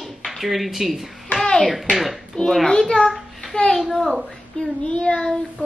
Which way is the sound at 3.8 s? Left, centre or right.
Centre.